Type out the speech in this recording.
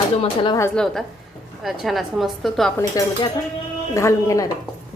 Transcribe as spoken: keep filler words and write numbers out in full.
हा जो मसाला भाजला होता छान असा मस्त, तो आपण याच्यामध्ये आता घालून घेणार आहे.